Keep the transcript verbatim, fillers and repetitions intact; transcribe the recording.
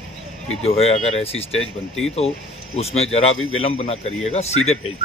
कि जो है अगर ऐसी स्टेज बनती तो उसमें जरा भी विलंब ना करिएगा, सीधे भेज।